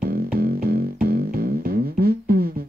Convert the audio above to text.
(no speech)